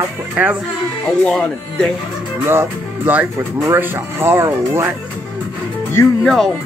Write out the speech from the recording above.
Forever. I wanna dance, love, life with Marisha Harlett. You know.